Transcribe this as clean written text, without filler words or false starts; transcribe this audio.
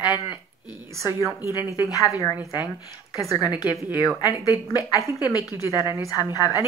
And so you don't eat anything heavy or anything, because they're going to give you, and I think they make you do that anytime you have any.